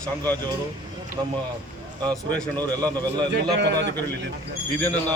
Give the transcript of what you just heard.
ಶಾಂತರಾಜ್ ಅವರು, ನಮ್ಮ ಸುರೇಶ್ ಅಣ್ಣವರು ಎಲ್ಲ, ನಾವೆಲ್ಲ ಎಲ್ಲ ಪದಾಧಿಕಾರಿಗಳು ಇಲ್ಲಿ. ಇದೇನ.